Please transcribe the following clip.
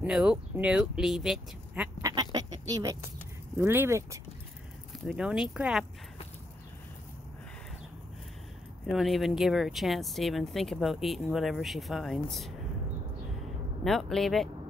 No, no, leave it. Leave it. You leave it. We don't eat crap. We don't even give her a chance to even think about eating whatever she finds. No, leave it.